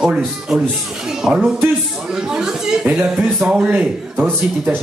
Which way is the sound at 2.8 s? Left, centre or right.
Centre.